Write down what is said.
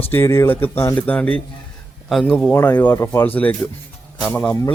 ഏരിയകളൊക്കെ താണ്ടി താണ്ടി അങ്ങ് പോകണം ഈ വാട്ടർഫാൾസിലേക്ക്. കാരണം നമ്മൾ